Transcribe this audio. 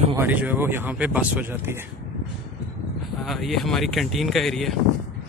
हमारी जो है वो यहाँ पे बस हो जाती है। ये हमारी कैंटीन का एरिया है।